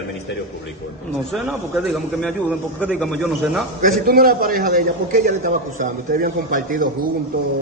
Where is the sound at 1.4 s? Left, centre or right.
Centre.